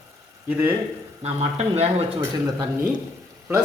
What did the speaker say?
இது நான் மட்டன் வேக வச்சு வச்சுருந்த தண்ணி ப்ளஸ்.